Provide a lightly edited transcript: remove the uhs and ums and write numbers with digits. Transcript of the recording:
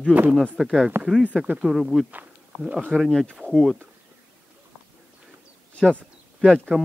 Идет у нас такая крыса, которая будет охранять вход. Сейчас 5 команд.